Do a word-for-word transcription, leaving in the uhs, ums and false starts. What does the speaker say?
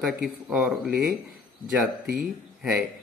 की ओर ले जाती है।